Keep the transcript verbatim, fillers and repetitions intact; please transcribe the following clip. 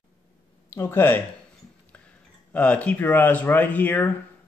Okay, uh, keep your eyes right here.